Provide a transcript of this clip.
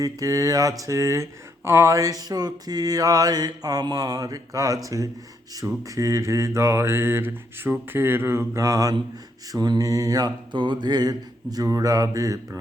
কে আছে, আয় সখী আয় আমার কাছে, সুখী হৃদয়ের সুখের গান শুনিয়া তোদের জুড়াবে।